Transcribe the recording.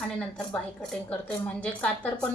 आणि नंतर बाही कटिंग करतोय. म्हणजे कातर पण.